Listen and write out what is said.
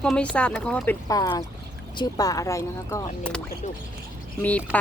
ก็ไม่ทราบนะคะว่าเป็นปลา ชื่อปลาอะไรนะคะ ก็ นิลปลาดุก มีปลา